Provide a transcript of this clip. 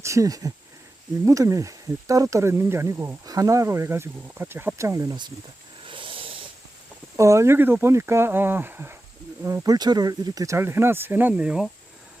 같이 이 무덤이 따로따로 있는 게 아니고 하나로 해가지고 같이 합장을 해놨습니다. 여기도 보니까 벌초를 이렇게 잘 해놨네요.